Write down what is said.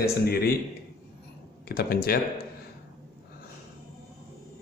Sendiri kita pencet.